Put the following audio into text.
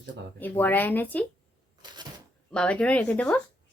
এই বড়া এনেছি, বাবার জন্য রেখে দেবো।